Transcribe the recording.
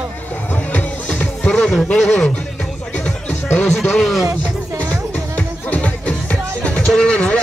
Perdón, no lo veo. Chao, hermano.